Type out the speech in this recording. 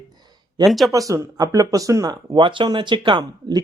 यांच्यापासून आपल्या पशूंना वाचवण्याचे काम.